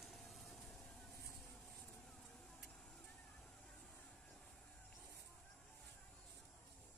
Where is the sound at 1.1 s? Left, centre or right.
Left.